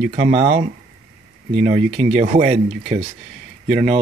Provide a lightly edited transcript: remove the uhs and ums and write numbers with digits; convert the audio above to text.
You come out, you know, you can get wet because you don't know.